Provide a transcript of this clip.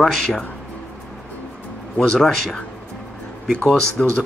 Russia was Russia because there was the